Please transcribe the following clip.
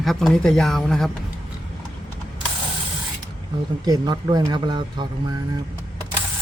ครับตรงนี้จะยาวนะครับ เราสังเกตน็อตด้วยนะครับเวลาถอดออกมานะครับ